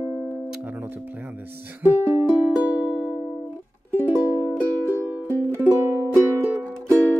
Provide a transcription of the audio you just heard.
I don't know what to play on this.